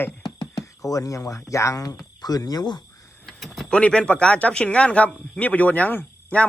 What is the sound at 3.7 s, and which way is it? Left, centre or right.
A man's voice, centre.